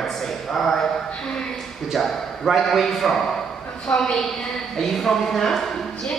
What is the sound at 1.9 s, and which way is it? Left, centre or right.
A man's voice, centre.